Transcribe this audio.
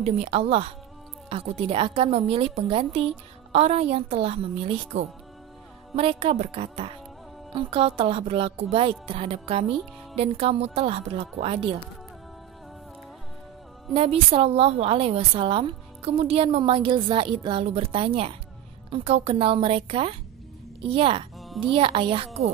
Demi Allah, aku tidak akan memilih pengganti orang yang telah memilihku. Mereka berkata, "Engkau telah berlaku baik terhadap kami dan kamu telah berlaku adil." Nabi Shallallahu Alaihi Wasallam kemudian memanggil Zaid lalu bertanya, "Engkau kenal mereka?" "Ya, dia ayahku.